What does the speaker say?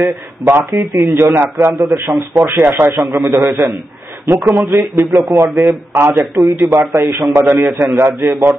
বাকি 3 জন আক্রান্তদের সংস্পর্শে আসায় সংক্রমিত হয়েছেন। মুখ্যমন্ত্রী বিপ্লব কুমার দেব আজ এক টুইট বার্তায় এই সংবাদ জানিয়েছেন। রাজ্যে।